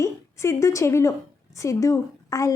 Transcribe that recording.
సిద్ధు చెవిలో. సిద్ధు, ఐ.